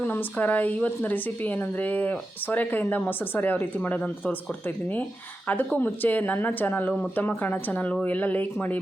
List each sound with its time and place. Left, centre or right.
0.0 s speech: left
5.5 s speech: left